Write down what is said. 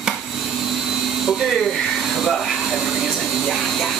Okay, everything is in. Yeah.